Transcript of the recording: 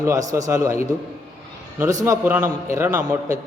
అశ్వాసాలు 5, Narasimha Puranam Errana.